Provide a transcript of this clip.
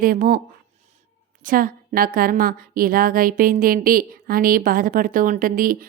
ఏమో, ఛ నా కర్మ ఇలాగైపోయిందేంటి అని బాధపడుతూ ఉంటుంది.